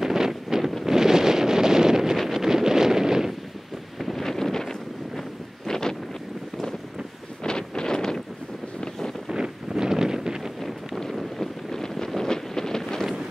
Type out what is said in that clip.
(no speech)